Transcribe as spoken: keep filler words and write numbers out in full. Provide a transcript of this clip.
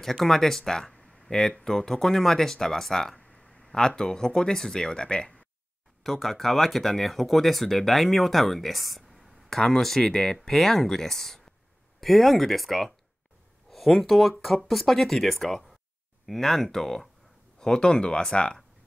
客間でした。えっと、床沼でしたわさ。あと、ほこですぜよだべ。とか、かわけたね、ほこですで大名タウンです。カムシーでペヤングです。ペヤングですか？本当はカップスパゲティですか？なんと、ほとんどはさ。